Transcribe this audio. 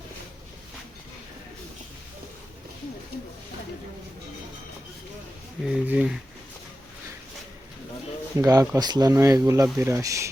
এই যে গা কসলানো এগুলা বিরাস।